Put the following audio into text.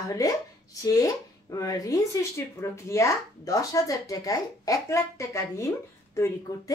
তাহলে সে ঋণ সৃষ্টির প্রক্রিয়া 10,000 টাকায় 1 লাখ টাকা ঋণ তৈরি করতে।